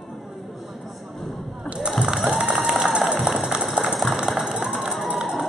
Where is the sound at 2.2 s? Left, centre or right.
Right.